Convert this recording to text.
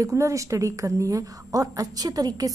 Regular study करनी है और अच्छे तरीके।